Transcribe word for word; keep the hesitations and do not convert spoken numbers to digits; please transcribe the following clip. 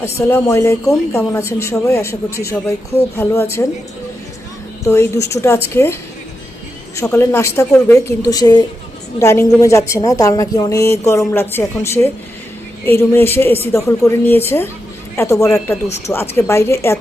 আসসালামু আলাইকুম, কেমন আছেন সবাই? আশা করছি সবাই খুব ভালো আছেন। তো এই দুষ্টুটা আজকে সকালে নাস্তা করবে, কিন্তু সে ডাইনিং রুমে যাচ্ছে না, তার নাকি অনেক গরম লাগছে। এখন সে এই রুমে এসে এসি দখল করে নিয়েছে। এত বড় একটা দুষ্টু। আজকে বাইরে এত।